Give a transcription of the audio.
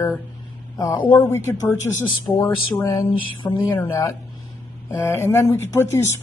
Or we could purchase a spore syringe from the internet, and then we could put these